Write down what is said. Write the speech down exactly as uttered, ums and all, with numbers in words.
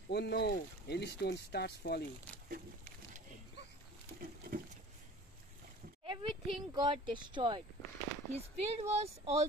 Oh no, hailstone starts falling. Everything got destroyed. His field was also.